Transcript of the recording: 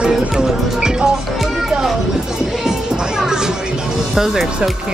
Oh, look at those. Those are so cute.